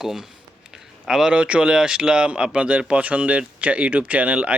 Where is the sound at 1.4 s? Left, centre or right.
Right.